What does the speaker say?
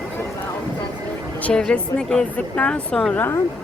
Çevresini gezdikten sonra.